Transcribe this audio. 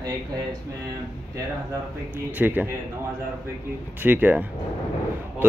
एक है इसमें 13,000 रुपये की, ठीक है, 9,000 रुपये की। ठीक है। तो।